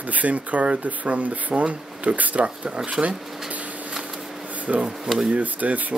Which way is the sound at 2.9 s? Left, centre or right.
Right.